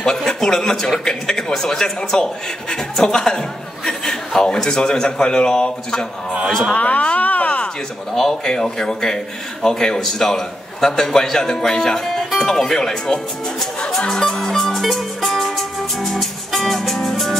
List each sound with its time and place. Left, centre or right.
0.0 s a man's voice: centre
6.4 s speech: right
6.7 s a sound: left
8.1 s a man's voice: centre
14.2 s music: centre